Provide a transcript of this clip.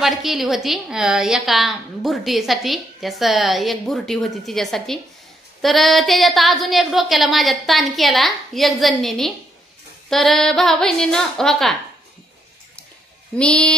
केली होती एका भुरटीसाठी, त्या एक भुरटी होती तिच्यासाठी. तर त्याच्यात अजून एक डोक्याला माझ्या ताण केला एक जणीनी. तर भाऊ बहिणीनं हो का, मी.